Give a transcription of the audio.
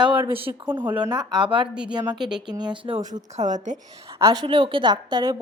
তাও আর বেশিক্ষণ হলো না, আবার দিদি আমাকে ডেকে নিয়ে আসলো ওষুধ খাওয়াতে। আসলে ওকে ডাক্তারে।